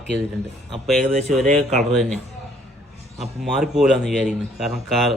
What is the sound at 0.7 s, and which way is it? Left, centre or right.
Speech, centre.